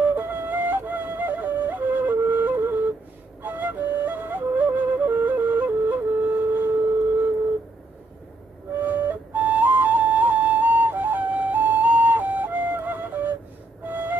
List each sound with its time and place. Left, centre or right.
0.1 s flute: right
8.8 s flute: right
13.8 s music: right